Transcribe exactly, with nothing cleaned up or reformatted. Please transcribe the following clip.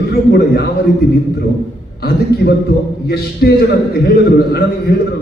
ಎಲ್ಲರೂ ಕೂಡ ಯಾವ ರೀತಿ ನಿಂತರು, ಅದಕ್ಕೆ ಇವತ್ತು ಎಷ್ಟೇ ಜನ ಹೇಳಿದ್ರು, ಅಣ್ಣ, ನೀವು ಹೇಳಿದ್ರು.